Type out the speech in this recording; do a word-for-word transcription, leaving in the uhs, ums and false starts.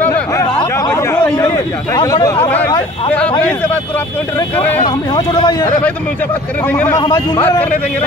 आप बड़े आप बड़े भाई, आप बड़े भाई से बात करो, आप क्यों इंटरप्ट कर रहे हैं? हम यहाँ छोटे भाई हैं। अरे भाई तुम मुझसे बात करने देंगे ना, हमारे जूनियर बात करने देंगे ना।